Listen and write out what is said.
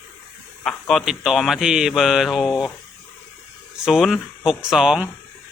อ่ะก็ติดต่อมาที่เบอร์โทร 062